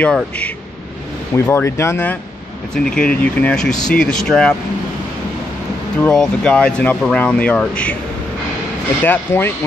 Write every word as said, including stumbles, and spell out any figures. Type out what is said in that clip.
Arch. We've already done that. It's indicated you can actually see the strap through all the guides and up around the arch. At that point,